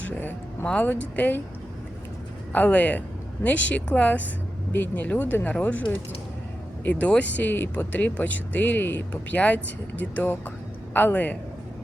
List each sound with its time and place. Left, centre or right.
0.6 s speech: centre
2.5 s speech: left
6.8 s speech: centre